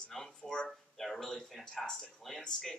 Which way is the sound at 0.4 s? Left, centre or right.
Centre.